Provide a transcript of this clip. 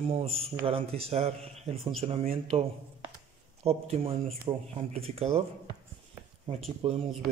Garantizar el funcionamiento óptimo de nuestro amplificador. Aquí podemos ver.